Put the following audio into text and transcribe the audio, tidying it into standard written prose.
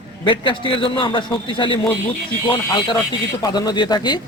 Bed casting এর জন্য আমরা শক্তিশালী, মজবুত, চিকন, হালকা রডটি কিন্তু প্রাধান্য দিয়ে থাকি।